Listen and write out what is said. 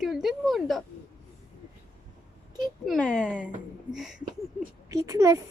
Güldün mü orada? Gitme. Gitme.